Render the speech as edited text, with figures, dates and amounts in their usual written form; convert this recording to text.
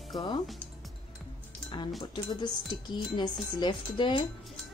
And whatever the stickiness is left there,